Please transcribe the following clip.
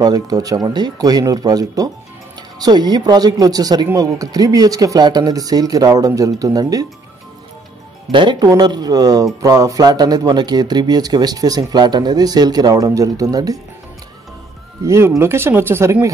ప్రాజెక్ట్తో వచ్చామండి, Kohinoor project. So ఈ ప్రాజెక్ట్లో వచ్చేసరికి మాకు ఒక 3 BHK flat అనేది సేల్కి రావడం జరుగుతుందండి. Direct owner flat అనేది మనకి 3 BHK west facing flat అనేది సేల్కి రావడం జరుగుతుందండి. ఈ లొకేషన్ వచ్చేసరికి మీకు